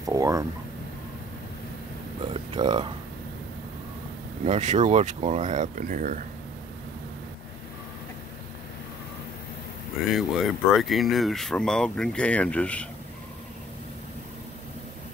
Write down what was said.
For them. But not sure what's going to happen here. But anyway, breaking news from Ogden, Kansas.